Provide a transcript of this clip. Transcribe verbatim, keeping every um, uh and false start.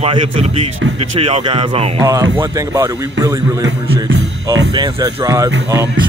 Out here to the beach to cheer y'all guys on. Uh, one thing about it, we really, really appreciate you. Uh, fans that drive, um,